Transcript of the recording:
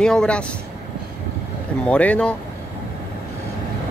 Maniobras en Moreno.